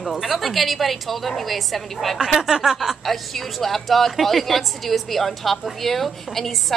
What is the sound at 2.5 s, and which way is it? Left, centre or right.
Speech, right.